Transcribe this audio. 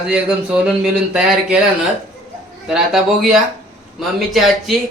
एकदम सोलून बिलून तयार केला ना, तर आता बघूया मम्मीच्या हातची.